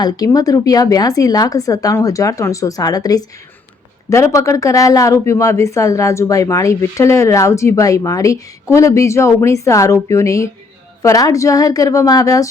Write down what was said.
કિંમત રૂપિયા 82,97,337. ધરપકડ કરાયેલા આરોપીઓમાં વિશાલ રાજુભાઈ માળી, વિઠ્ઠલ રાવજીભાઈ માળી, કુલ બીજા 19 આરોપીઓને ફરાર જાહેર કરવામાં આવ્યા છે.